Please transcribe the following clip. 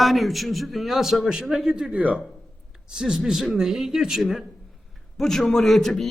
Yani 3. Dünya Savaşı'na gidiliyor. Siz bizimle iyi geçinin. Bu cumhuriyeti bir